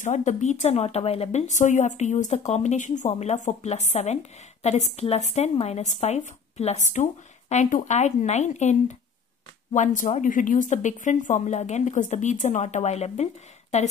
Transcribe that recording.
Rod, the beads are not available, so you have to use the combination formula for plus 7, that is plus 10 minus 5 plus 2. And to add 9 in ones rod, you should use the big friend formula again because the beads are not available, that is